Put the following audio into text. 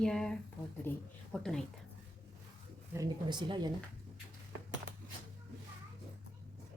Here for today, for tonight. Narinig ko na sila, yan na.